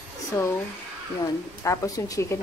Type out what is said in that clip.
So, yun. Tapos yung chicken.